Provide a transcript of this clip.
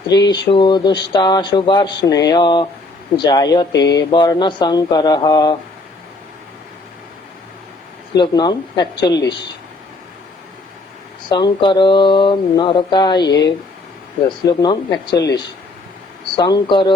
স্ত্রীষু দুষ্টাসু বার্ষ্ণেয় জায়তে বর্ণসংকরঃ। শ্লোক নং 41। শঙ্কর নরকায়ে, শ্লোক নং 41। শঙ্কর।